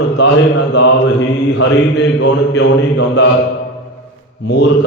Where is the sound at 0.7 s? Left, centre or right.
Left.